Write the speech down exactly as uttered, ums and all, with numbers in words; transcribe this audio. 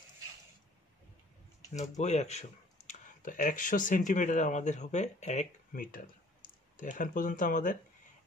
নব্বই, একশো। তো একশো সেন্টিমিটারে আমাদের হবে এক মিটার। তো এখান পর্যন্ত আমাদের।